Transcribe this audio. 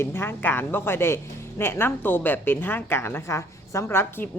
นทางการบ่ค่อยได้แนะนำตัวแบบเป็นทางการนะคะสำหรับคลิป